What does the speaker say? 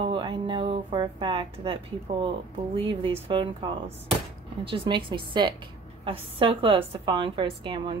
I know for a fact that people believe these phone calls. It just makes me sick. I was so close to falling for a scam one